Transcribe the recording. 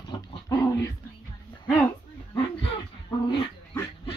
Recently had an placement and